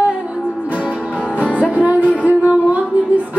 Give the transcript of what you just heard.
За крови ты намокнет.